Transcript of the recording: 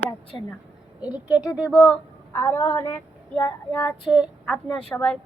যাচ্ছে না, এটি কেটে দেব। আরও অনেক আছে, আপনার সবাই।